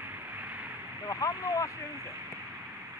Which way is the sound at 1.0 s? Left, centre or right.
Left.